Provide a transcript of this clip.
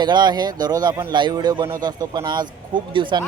वेगळा आहे. दररोज आपण लाईव्ह व्हिडिओ बनवत असतो, पण आज खूप दिवसांनी.